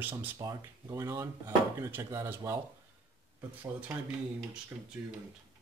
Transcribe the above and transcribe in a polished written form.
Some spark going on. We're going to check that as well. But for the time being, we're just going to do and